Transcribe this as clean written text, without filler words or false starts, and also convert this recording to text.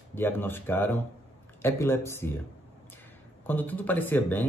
Diagnosticaram epilepsia. Quando tudo parecia bem,